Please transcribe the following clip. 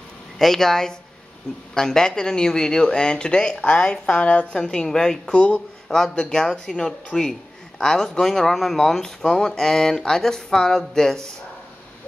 Hey guys, I'm back with a new video, and today I found out something very cool about the Galaxy Note 3. I was going around my mom's phone and I just found out this.